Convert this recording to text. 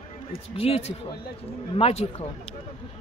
It's beautiful, magical.